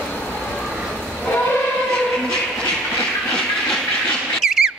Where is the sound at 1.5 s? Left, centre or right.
Centre.